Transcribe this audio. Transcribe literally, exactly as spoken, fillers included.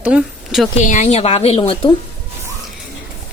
હતું, જો કે અહીંયા વાવેલું હતું.